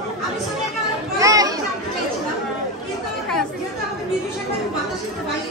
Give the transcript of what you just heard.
আমি সোনিয়াকে জানতে চাইছিলাম, কিন্তু যেহেতু আমাদের মিউজিশিয়ানরা বাতাসে।